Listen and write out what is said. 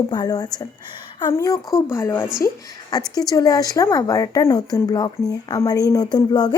ভালো আছেন। আমিও খুব ভালো আছি। আজকে চলে আসলাম আবার একটা নতুন ব্লগ নিয়ে। আমার এই নতুন ব্লগে।